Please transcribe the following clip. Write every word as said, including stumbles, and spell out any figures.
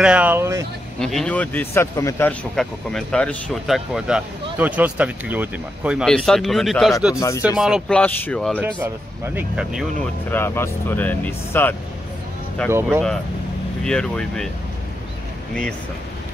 Realni i ljudi sad komentarišu kako komentarišu, tako da to ću ostaviti ljudima. Ko ima više E sad ljudi kažu da ti komentara, ko ima više se malo plašio, Alex. Čega? Ma nikad, ni unutra, mastore, ni sad. Tako Dobro. da, vjeruj mi, nisam.